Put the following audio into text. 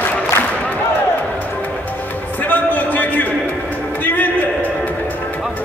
背番号19ディフェンダー。